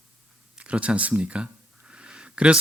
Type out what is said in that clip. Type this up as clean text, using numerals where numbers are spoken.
그렇지 않습니까? 그래서